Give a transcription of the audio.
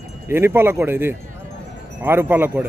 ఎన్ని పళ్ళ కూడా ఇది? 6 పళ్ళ కూడా.